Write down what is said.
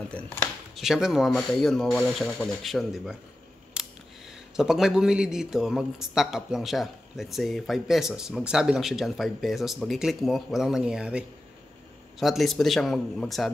Natin. So, syempre, mamamatay yun. Mawawalan siya ng connection, di ba? So, pag may bumili dito, mag-stock up lang siya. Let's say, 5 pesos. Magsabi lang siya dyan, 5 pesos. Pag i-click mo, walang nangyayari. So, at least, pwede siyang magsabi.